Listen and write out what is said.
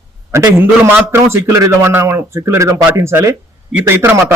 అంటే హిందువులు మాత్రం సెక్యులరిజం పాటించాలి, ఇతర మతాలు.